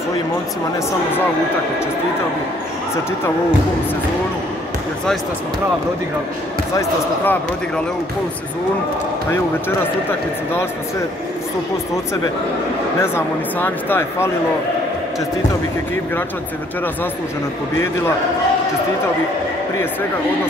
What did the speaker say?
Svojim momcima, ne samo za ovu utakmicu, čestitao bih za čitavu ovu polusezonu, jer zaista smo hrabro odigrali ovu polusezonu, a i ovu večeras utakmicu dali smo sve 100% od sebe, ne znamo ni sami šta je falilo. Čestitao bih ekipi Gračanice, večeras zasluženo je pobijedila, čestitao bih prije svega, odnosno